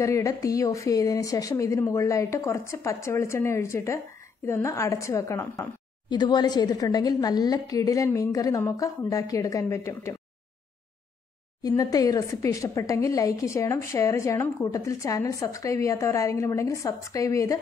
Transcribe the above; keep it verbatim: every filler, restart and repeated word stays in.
കറിയുടെ തീ ഓഫ് ചെയ്തതിന് ശേഷം ഇതിന് മുകളിലായിട്ട് കുറച്ച് പച്ചവെളിച്ചെണ്ണ ഒഴിച്ചിട്ട് ഇതൊന്ന് അടച്ചു വെക്കണം. ഇതുപോലെ ചെയ്തിട്ടുണ്ടെങ്കിൽ നല്ല കിടിലൻ മീൻകറി നമുക്ക് ഉണ്ടാക്കിയെടുക്കാൻ പറ്റും. ഇന്നത്തെ ഈ റെസിപ്പി ഇഷ്ടപ്പെട്ടെങ്കിൽ ലൈക്ക് ചെയ്യണം, ഷെയർ ചെയ്യണം. കൂട്ടത്തിൽ ചാനൽ സബ്സ്ക്രൈബ് ചെയ്യാത്തവർ ആരെങ്കിലും ഉണ്ടെങ്കിൽ സബ്സ്ക്രൈബ് ചെയ്ത്